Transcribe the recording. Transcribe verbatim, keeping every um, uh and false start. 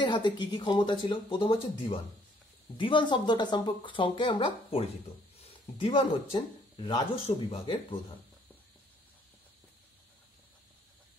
হাতে কি কি ক্ষমতা ছিল? প্রথম হচ্ছে দিওয়ান। দিওয়ান শব্দটা সঙ্গে আমরা পরিচিত। দিওয়ান হচ্ছেন রাজস্ব বিভাগের প্রধান।